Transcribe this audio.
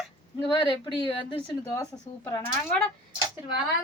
இங்க பாரு எப்படி வந்துருச்சுன்னு தோசை சூப்பரா. நான் கூட சரி வராது.